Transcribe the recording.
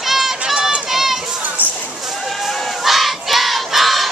Let's go!